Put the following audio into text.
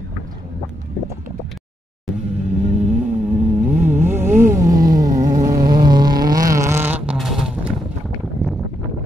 (no speech)